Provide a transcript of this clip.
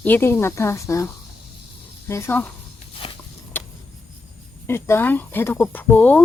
얘들이 나타났어요. 그래서 일단 배도 고프고.